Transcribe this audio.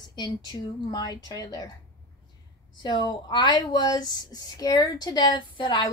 Into my trailer. So I was scared to death that I